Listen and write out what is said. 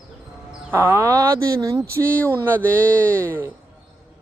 ఆది నుంచి ఉన్నదే.